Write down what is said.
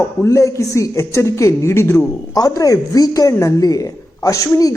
ಉಲ್ಲೇಖಿಸಿ ಎಚ್ಚರಿಕೆ ನೀಡಿದ್ರು. ಆದ್ರೆ ವೀಕೆಂಡ್ನಲ್ಲಿ ಅಶ್ವಿನಿ.